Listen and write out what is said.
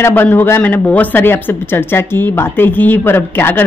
मेरा बंद हो गया। मैंने बहुत सारी आपसे चर्चा की, बातें की, पर अब क्या कर।